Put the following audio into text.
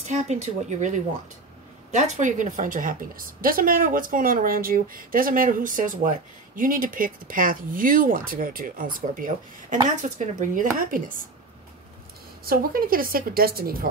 Tap into what you really want. That's where you're going to find your happiness. Doesn't matter what's going on around you. Doesn't matter who says what. You need to pick the path you want to go to on Scorpio, and that's what's going to bring you the happiness. So we're going to get a Sacred Destiny card.